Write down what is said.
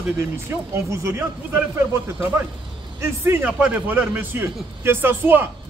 De démission, on vous oriente, vous allez faire votre travail. Ici, il n'y a pas de voleurs, monsieur. Que ce soit.